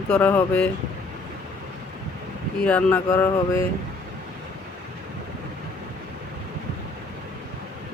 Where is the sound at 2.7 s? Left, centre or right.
Centre.